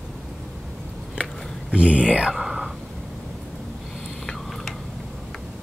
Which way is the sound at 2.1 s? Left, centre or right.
Centre.